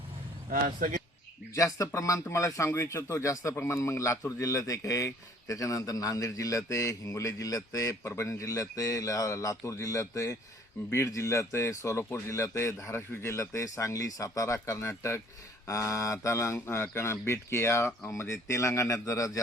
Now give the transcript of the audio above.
सगळे जास्त प्रमाण तुम्हाला सांगू इच्छितो. जास्त प्रमाण मग लातूर जिल्ह्यात एक आहे, त्याच्यानंतर नांदेड जिल्ह्यात आहे, हिंगोली जिल्ह्यात आहे, परभणी जिल्ह्यात आहे, लातूर जिल्ह्यात आहे, बीड जिल्ह्यात आहे, सोलापूर जिल्ह्यात आहे, धाराशिव जिल्ह्यात आहे, सांगली, सातारा, कर्नाटक, बेटकिया म्हणजे तेलंगणात जरा.